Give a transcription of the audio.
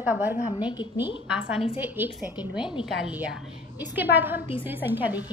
का वर्ग हमने कितनी आसानी से एक सेकंड में निकाल लिया। इसके बाद हम तीसरी संख्या देखेंगे।